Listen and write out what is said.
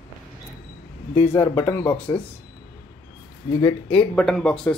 These are button boxes. You get 8 button boxes.